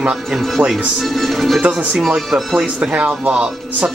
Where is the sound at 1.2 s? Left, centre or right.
Centre.